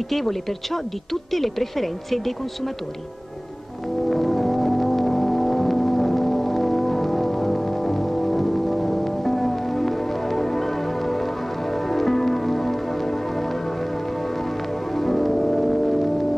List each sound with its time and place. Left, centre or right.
0.1 s speech: centre
4.1 s vehicle: centre
15.0 s music: centre